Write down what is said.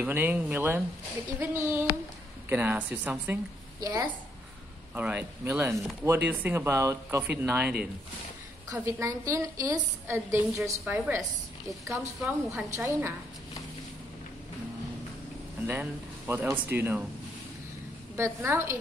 Evening, Milen. Good evening. Can I ask you something? Yes. All right, Milen, what do you think about COVID-19? COVID-19 is a dangerous virus. It comes from Wuhan, China. And then, what else do you know? But now it